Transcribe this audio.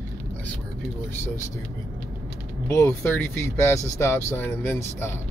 I swear, people are so stupid. Blow 30 feet past the stop sign and then stop.